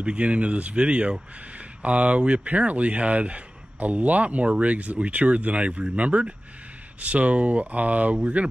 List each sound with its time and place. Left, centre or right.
0.0 s speech: right